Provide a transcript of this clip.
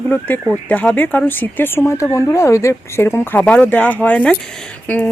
গুলোতে করতে হবে, কারণ শীতের সময় তো বন্ধুরা ওদের সেরকম খাবারও দেওয়া হয় না।